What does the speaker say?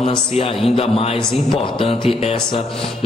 Torna-se ainda mais importante essa